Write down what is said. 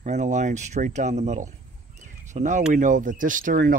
Ran a line straight down the middle. So now we know that this steering